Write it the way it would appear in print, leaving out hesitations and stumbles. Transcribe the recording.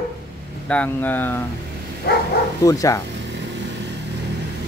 đang tuôn trào.